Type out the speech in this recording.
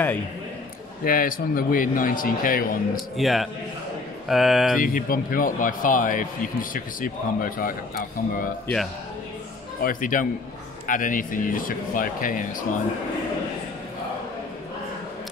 Yeah, it's one of the weird 19k ones. Yeah. So if you bump him up by 5, you can just chuck a super combo to out combo it. Yeah. Or if they don't add anything, you just chuck a 5k and it's fine.